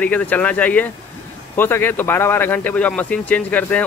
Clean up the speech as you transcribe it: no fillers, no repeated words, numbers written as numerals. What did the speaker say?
तरीके से चलना चाहिए। हो सके तो 12-12 घंटे पर जब आप मशीन चेंज करते हैं।